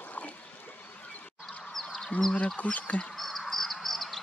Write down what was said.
Ну, ракушка.